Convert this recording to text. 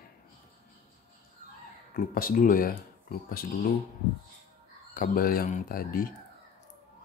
Kelupas dulu ya, kelupas dulu kabel yang tadi.